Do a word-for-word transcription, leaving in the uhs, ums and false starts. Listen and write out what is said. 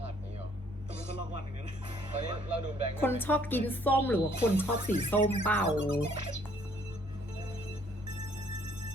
หัสนี้เหรอ ทำไมเขาลอกวันอย่างนั้น ตอนนี้เราดูแบงค์ คนชอบกินส้มหรือว่าคนชอบสีส้มเปล่า